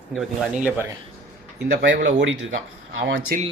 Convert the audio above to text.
இங்கே பார்த்தீங்களா, நீங்களே பாருங்கள், இந்த பயவில் ஓடிட்டு இருக்கான் அவன். சில்.